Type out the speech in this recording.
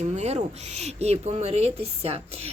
Миру і помиритися.